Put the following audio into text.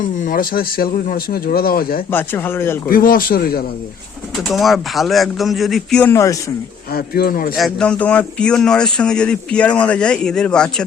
নরের সাথে শিয়ালকুড়ি নরের সঙ্গে জোড়া দেওয়া যায়, বাচ্চা ভালো রেজাল্ট করবে, বিভৎস রেজাল্ট হবে। তো তোমার ভালো একদম যদি পিওর নরের সঙ্গে, হ্যাঁ, পিওর নরের সাথে। একদম তোমার পিওর নরের সঙ্গে যদি পিয়ার মারা যায়, এদের বাচ্চা।